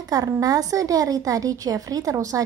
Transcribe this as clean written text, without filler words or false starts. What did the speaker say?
Karena sedari tadi Jeffrey terus